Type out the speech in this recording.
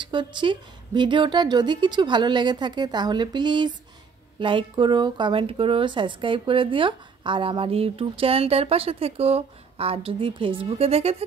করছি। ভিডিওটা যদি কিছু ভালো লেগে থাকে তাহলে প্লিজ লাইক করো, কমেন্ট করো, সাবস্ক্রাইব করে দিও, আর আমার ইউটিউব চ্যানেলটার পাশে থেকো। আর যদি ফেসবুকে দেখে থাকো।